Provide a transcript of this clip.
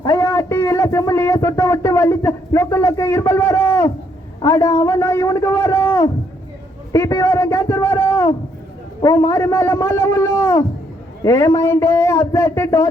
ஐயா அட்டி இல்ல செம்மலிய சொட்ட விட்டு வலிச்ச லொக்கு லொக்கு இருமல் வரும். அட அவனோ இவனுக்கு வரும், டிபி வரும், கேன்சர் வரும், உன் மாறு மேல மாலை உள்ளும். ஏ மைண்டே அப்செட்.